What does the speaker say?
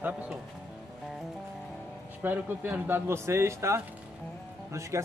Tá, pessoal? Espero que eu tenha ajudado vocês, tá? Não esquece.